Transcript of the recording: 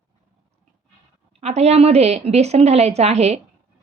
आता यामध्ये बेसन घालायचं आहे.